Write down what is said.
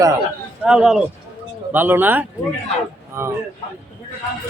ভালো। ভালো না?